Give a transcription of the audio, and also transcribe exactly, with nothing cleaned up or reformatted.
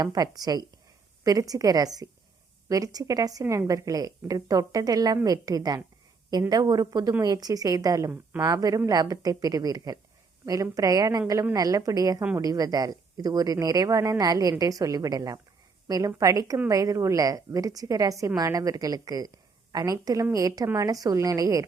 பச்சை. விருச்சிக ராசி. விருச்சிக ராசி நண்பர்களே, இன்று தொட்டதெல்லாம் வெற்றிதான். எந்த ஒரு புது முயற்சி செய்தாலும் மாபெரும் லாபத்தை பெறுவீர்கள். மேலும் பிரயாணங்களும் நல்லபடியாக முடிவதால் இது ஒரு நிறைவான நாள் என்றே சொல்லிவிடலாம். மேலும் படிக்கும் வயதில் உள்ள விருச்சிக ராசி மாணவர்களுக்கு அனைத்திலும் ஏற்றமான சூழ்நிலை ஏற்படும்.